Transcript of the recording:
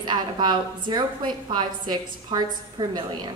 At about 0.56 parts per million.